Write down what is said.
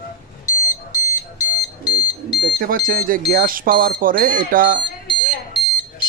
দেখতে পাচ্ছেন যে গ্যাস পাওয়ার পরে এটা।